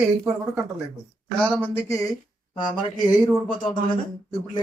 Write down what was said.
Hair fall కూడా control అయిపోతుంది. చాలా మందికి మనకి హెయిర్ ఊడిపోతూ ఉంటుంది కదా, ఇప్పుడు.